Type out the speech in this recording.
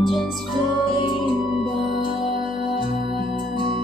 Just floating by.